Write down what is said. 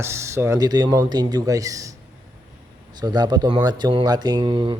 So andito yung Mountain Dew, guys. So dapat umangat yung ating